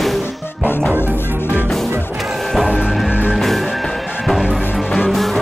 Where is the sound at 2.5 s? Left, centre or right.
Centre.